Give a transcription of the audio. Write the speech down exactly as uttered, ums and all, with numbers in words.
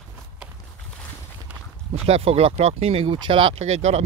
Most le foglak rakni, még úgyse látlak egy darab.